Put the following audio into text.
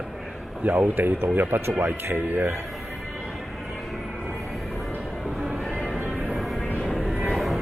有地道就不足為奇嘅。